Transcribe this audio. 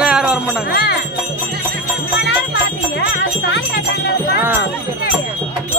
யாரும் வர மாட்டாங்க.